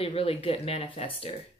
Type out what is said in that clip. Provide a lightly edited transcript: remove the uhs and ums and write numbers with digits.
Really good manifester.